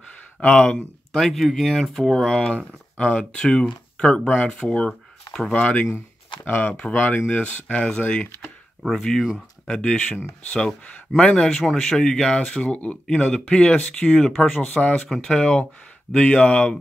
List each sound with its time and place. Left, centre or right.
0.5 s speech: left
1.2 s speech: centre
2.5 s speech: centre
5.5 s speech: left
9.7 s speech: centre
11.1 s speech: centre
13.0 s speech: centre
14.7 s speech: left
15.1 s speech: centre